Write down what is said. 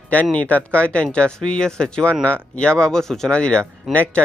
त्यांनी तत्काळ त्यांच्या स्वीय सचिवांना याबाबत सूचना दिल्या. नॅकच्या.